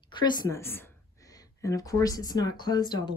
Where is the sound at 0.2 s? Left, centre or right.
Centre.